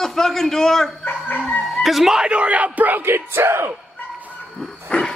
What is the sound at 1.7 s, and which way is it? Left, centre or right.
Speech, centre.